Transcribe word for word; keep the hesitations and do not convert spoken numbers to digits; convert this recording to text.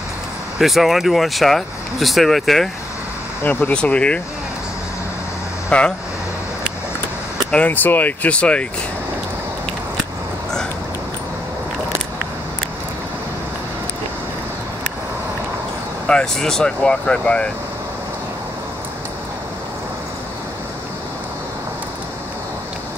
Okay, so I want to do one shot. Just stay right there. I'm gonna put this over here. Huh? And then so like, just like, all right, so just like walk right by it.